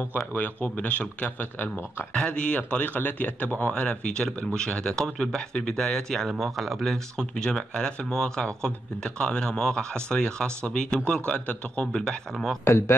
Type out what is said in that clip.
الموقع ويقوم بنشر كافة المواقع. هذه هي الطريقة التي أتبعها أنا في جلب المشاهدات. قمت بالبحث في البداية عن المواقع ال uplinks، قمت بجمع آلاف المواقع وقمت بانتقاء منها مواقع حصرية خاصة بي. يمكنك أن تقوم بالبحث عن مواقع.